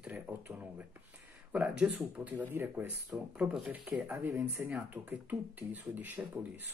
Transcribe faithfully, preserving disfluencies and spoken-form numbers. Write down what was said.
Tre, otto, nove. Ora, Gesù poteva dire questo proprio perché aveva insegnato che tutti i suoi discepoli